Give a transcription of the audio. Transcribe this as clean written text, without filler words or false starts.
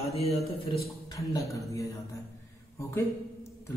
दिया जाता है, फिर इसको ठंडा कर दिया जाता है। ओके, तो।